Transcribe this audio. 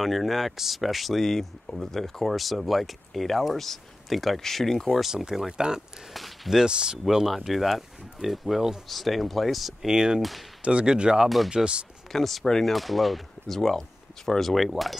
On your neck, especially over the course of like 8 hours. Think like a shooting course, something like that. This will not do that. It will stay in place and does a good job of just kind of spreading out the load as well, as far as weight wise.